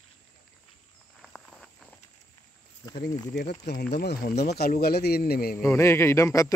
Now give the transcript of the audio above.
මෙතනින් ඉදිරියටත් හොඳම කළු ගල තියෙන්නේ මේ. ඔව් නේ, ඒක ඉඩම් පැත්ත.